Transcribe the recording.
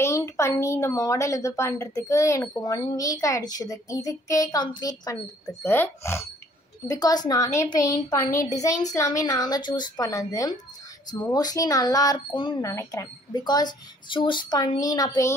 Paint பண்ணி இந்த model இது பண்ணுறதுக்கு எனக்கு 1 வீக் ஆகிடுச்சு இதுக்கே கம்ப்ளீட் பண்ணுறதுக்கு. Because நானே பெயிண்ட் பண்ணி டிசைன்ஸ் எல்லாமே நான் தான் சூஸ் பண்ணது. மோஸ்ட்லி நல்லா இருக்கும்னு நினைக்கிறேன். Because choose பண்ணி நான் பெயிண்ட்.